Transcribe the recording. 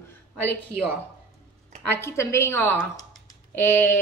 Olha aqui, ó. Aqui também, ó,